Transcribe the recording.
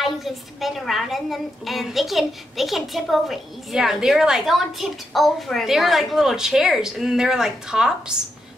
You can spin around in them, and they can tip over easily. Yeah, they were like Don't tipped over. They were like little chairs, and they were like tops.